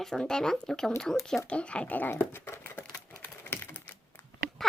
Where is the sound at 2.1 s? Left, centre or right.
Left.